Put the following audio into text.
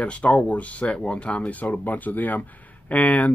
Had a Star Wars set one time. They sold a bunch of them. And